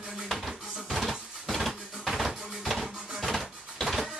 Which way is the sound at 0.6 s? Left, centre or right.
Centre.